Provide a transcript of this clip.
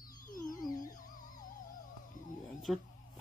You're